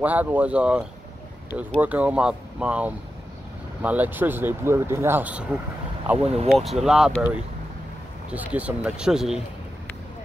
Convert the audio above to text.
What happened was they was working on my electricity. They blew everything out, so I went and walked to the library just to get some electricity.